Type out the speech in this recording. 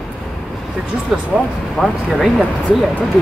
Peut-être juste le soir, parce qu'il y avait la pizza, il n'y avait pas.